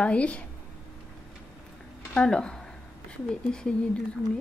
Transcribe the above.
Alors, je vais essayer de zoomer.